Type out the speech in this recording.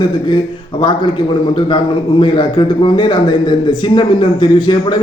சின்னத்துக்கு வாக்களிக்க வேண்டும் என்று நான் உண்மையில் கேட்டுக்கொண்டேன். அந்த இந்த சின்னம் இன்னும் தெரிவு செய்யப்படவில்லை.